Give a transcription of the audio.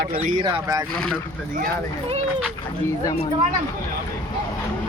అట్లా తీయరా, బ్యాక్గ్రౌండ్ అట్లా తీయాలి.